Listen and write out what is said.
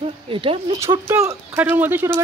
এটা মানে ছোট্ট খাটোর মধ্যে ছোটো।